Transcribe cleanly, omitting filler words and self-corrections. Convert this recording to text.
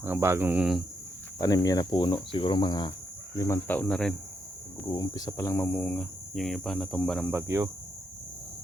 Mga bagong tanim yan na puno. Siguro mga 5 taon na rin. Nag-uumpisa pa lang mamunga. Yung iba natumba ng bagyo.